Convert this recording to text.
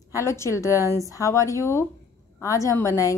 Hello childrens, how are you? आज हम बनाएंगे।